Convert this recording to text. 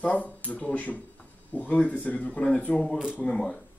Підстав для того, щоб ухилитися від виконання цього обов'язку, немає.